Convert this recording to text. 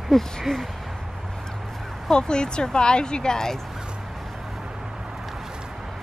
Hopefully it survives, you guys.